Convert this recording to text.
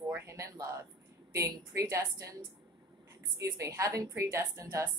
Him in love, being predestined, having predestined us